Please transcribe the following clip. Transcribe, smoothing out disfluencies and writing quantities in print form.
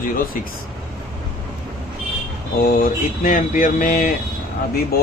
06। और इतने एम्पियर में अभी बहुत।